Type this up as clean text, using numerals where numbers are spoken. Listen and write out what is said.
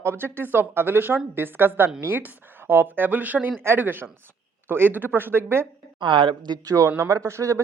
Objectives of evaluation, discuss the needs of evaluation in educations. তো এই দুটি প্রশ্ন দেখবে। আর দ্বিতীয় নম্বরের প্রশ্ন যাবে।